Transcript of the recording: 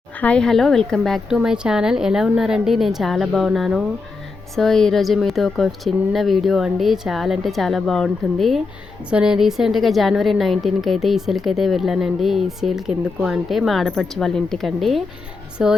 Hi hello, welcome back to my channel. ఎలా ఉన్నారండి? నేను చాలా బాగున్నాను. సో ఈరోజు మీతో ఒక చిన్న వీడియో అండి, చాలా అంటే చాలా బాగుంటుంది. సో నేను రీసెంట్గా జనవరి 19కి అయితే ఈసీఎల్కి అయితే వెళ్ళానండి. ఈసీఎల్కి ఎందుకు అంటే మా ఆడపడుచు వాళ్ళ ఇంటికండి. సో